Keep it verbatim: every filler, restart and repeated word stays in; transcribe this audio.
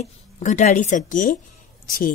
ઘટાડી શકીએ છીએ.